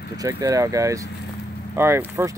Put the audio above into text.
So check that out, guys. All right, first